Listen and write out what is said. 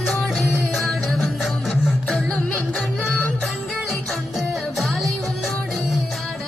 உன்னோடு ஆட வந்தோம். துள்ளும் எங்கெல்லாம் கண்களை கொண்டு பாலை உன்னோடு ஆட.